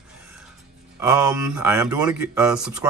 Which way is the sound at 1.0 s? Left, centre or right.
Centre.